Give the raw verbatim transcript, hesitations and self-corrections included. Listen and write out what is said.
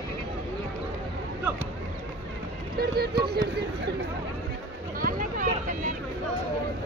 చూడు చూడు చూడు చూడు చూడు.